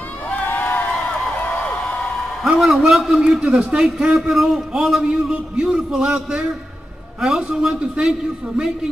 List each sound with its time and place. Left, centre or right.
0.3 s crowd: left
2.4 s speech: centre
3.2 s a man's voice: centre
4.1 s speech: centre
5.0 s a man's voice: centre